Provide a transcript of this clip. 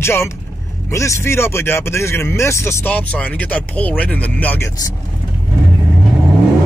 Jump with his feet up like that, but then he's going to miss the stop sign and get that pole right in the nuggets.